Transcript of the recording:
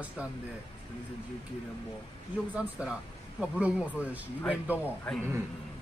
したんで、2019年も藤岡さんっつったら、まあ、ブログもそうですし、イベントも、はい。